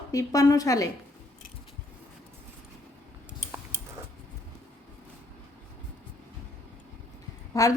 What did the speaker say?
53 সালে। ভারত।